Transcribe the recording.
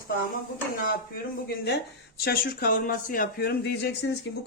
Ama bugün ne yapıyorum? Bugün de çaşur kavurması yapıyorum. Diyeceksiniz ki bu